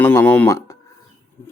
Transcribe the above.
అమ్మమ్మ.